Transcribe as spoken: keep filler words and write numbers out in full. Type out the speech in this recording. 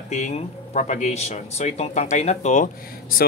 Ating propagation. So itong tangkay na to, so